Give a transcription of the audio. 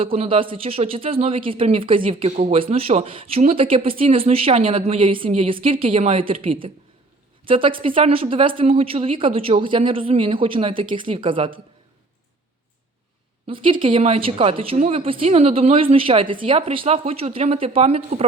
Законодавстві, чи що? Чи це знову якісь прямі вказівки когось? Ну що, чому таке постійне знущання над моєю сім'єю? Скільки я маю терпіти? Це так спеціально, щоб довести мого чоловіка до чогось, я не розумію, не хочу навіть таких слів казати. Ну скільки я маю чекати? Чому ви постійно надо мною знущаєтесь? Я прийшла, хочу отримати пам'ятку.